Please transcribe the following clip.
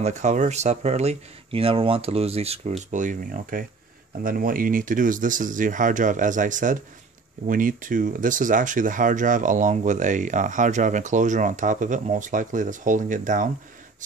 The cover separately. You never want to lose these screws, believe me, okay? And then what you need to do is, this is your hard drive, as I said. We need to, this is actually the hard drive along with a hard drive enclosure on top of it, most likely, that's holding it down.